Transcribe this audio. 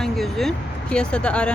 Gözün piyasada aranan.